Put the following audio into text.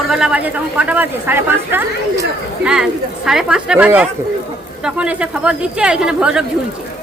ভোরবেলা বাজে তখন কটা বাজে? 5:30। হ্যাঁ, 5:30 বাজে। তখন এসে খবর দিচ্ছে এখানে ভৈরব ঝুলছে।